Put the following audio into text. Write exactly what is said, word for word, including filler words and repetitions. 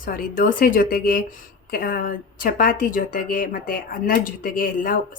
ಸಾರಿ ದೋಸೆ ಜೊತೆಗೆ, ಚಪಾತಿ ಜೊತೆಗೆ ಮತ್ತು ಅನ್ನದ ಜೊತೆಗೆ ಎಲ್ಲ.